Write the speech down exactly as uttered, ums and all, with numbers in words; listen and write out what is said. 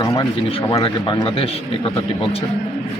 রহমান, যিনি সবার আগে বাংলাদেশ এই কথাটি বলছেন।